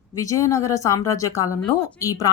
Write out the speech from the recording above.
విజయనగర సామ్రాజ్య కాలంలో ఈ